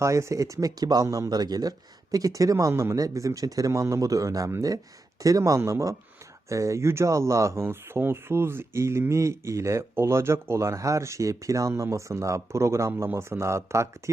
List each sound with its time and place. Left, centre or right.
0.0 s speech: right
1.4 s speech: right